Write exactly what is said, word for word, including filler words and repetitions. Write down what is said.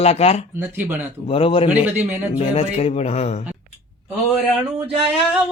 કલાકાર નથી બનાતું. બરોબર. ઘણી બધી મહેનત જોઈએ ભાઈ. મહેનત કરવી પડે, હા. ઓ રણુ જાયા.